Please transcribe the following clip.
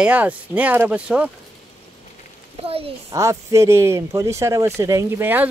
Beyaz. Ne arabası o? Polis. Aferin. Polis arabası. Rengi beyaz.